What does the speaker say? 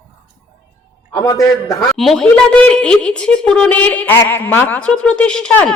আমাদের ধান। মহিলাদের ইচ্ছে পূরণের একমাত্র প্রতিষ্ঠান।